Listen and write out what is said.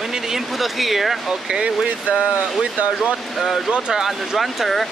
We need input here, okay, with the rotor and runter.